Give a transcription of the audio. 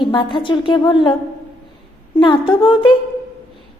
মাথা চুলকে বলল, না তো বৌদি।